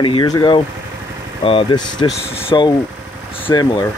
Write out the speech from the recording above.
Years ago. This just so similar.